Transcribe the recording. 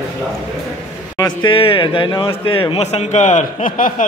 नमस्ते दाइ, नमस्ते, म शङ्कर।